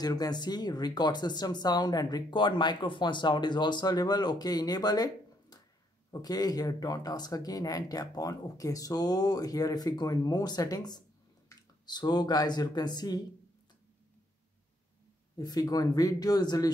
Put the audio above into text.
You can see record system sound and record microphone sound is also available. Okay, enable it. Okay, here don't ask again and tap on okay. So here if we go in more settings, so guys, you can see if we go in video resolution.